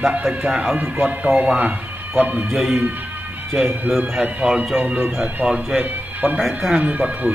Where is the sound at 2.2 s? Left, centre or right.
Right.